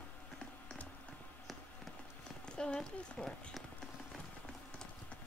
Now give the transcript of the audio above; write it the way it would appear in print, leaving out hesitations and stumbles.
So that does work.